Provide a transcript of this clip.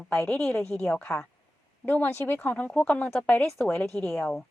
ไปได้ดีเลยทีเดียวค่ะ ดูเหมือนชีวิตของทั้งคู่กำลังจะไปได้สวยเลยทีเดียว